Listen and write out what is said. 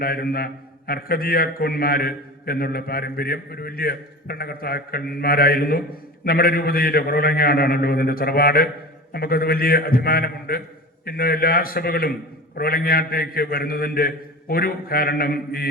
ഉണ്ടായിരുന്ന അർക്കദിയാക്കോന്മാർ എന്നുള്ള പാരമ്പര്യം ഒരു വലിയ ഭരണകർത്താക്കന്മാരായിരുന്നു. നമ്മുടെ രൂപതയിലെ കുറവിലങ്ങാടാണല്ലോ അതിന്റെ തറവാട്. നമുക്കത് വലിയ അഭിമാനമുണ്ട്. ഇന്ന് എല്ലാ സഭകളും കുറവലങ്ങാട്ടേക്ക് വരുന്നതിന്റെ ഒരു കാരണം ഈ